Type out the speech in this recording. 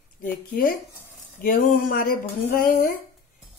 देखिए गेहूं हमारे भुन रहे हैं।